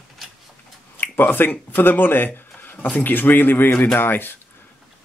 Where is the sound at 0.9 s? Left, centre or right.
Left.